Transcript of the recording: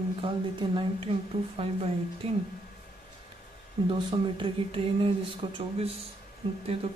निकाल देते हैं 90 into 5/18। 200 metre की ट्रेन है जिसको 24 घंटे तो।